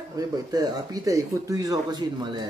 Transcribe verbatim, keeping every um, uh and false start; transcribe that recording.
Oi bai te a pi te khu tui zo ka sin ma le.